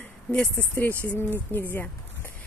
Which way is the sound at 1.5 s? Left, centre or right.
Left.